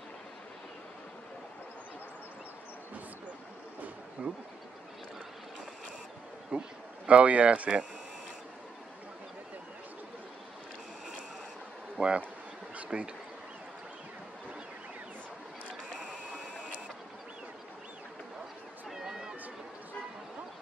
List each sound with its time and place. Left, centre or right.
4.2 s speech: right
6.5 s speech: right
12.0 s speech: right
12.7 s bee: right
19.0 s a sound: centre